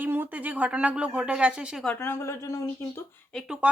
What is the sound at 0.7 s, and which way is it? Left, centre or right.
Speech, right.